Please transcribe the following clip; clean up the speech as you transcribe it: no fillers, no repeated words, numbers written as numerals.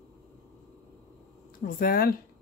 غزال.